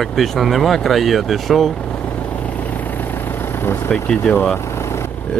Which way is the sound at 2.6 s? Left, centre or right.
Left.